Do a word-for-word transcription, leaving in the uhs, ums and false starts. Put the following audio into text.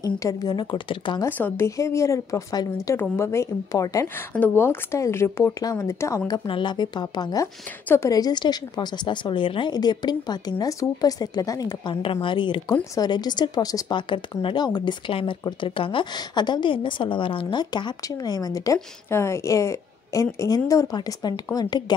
இன்டர்வியூன்னு கொடுத்துருக்காங்க. So behavioural profile வந்துட்டு ரொம்பவே இம்பார்ட்டன்ட். அந்த ஒர்க் ஸ்டைல் ரிப்போர்ட்லாம் வந்துட்டு அவங்க நல்லாவே பார்ப்பாங்க. ஸோ இப்போ ரெஜிஸ்ட்ரேஷன் ப்ராசஸ் தான் சொல்லிடுறேன். இது எப்படின்னு பார்த்தீங்கன்னா சூப்பர் செட்டில் தான் நீங்கள் பண்ணுற மாதிரி இருக்கும். So register process பார்க்குறதுக்கு முன்னாடி அவங்க டிஸ்க்ளைமர் கொடுத்துருக்காங்க. அதாவது என்ன சொல்ல வராங்கன்னா, கேப்ஜெமினி வந்துட்டு எந்த ஒரு பார்ட்டிசிபெண்ட்டுக்கும் வந்துட்டு.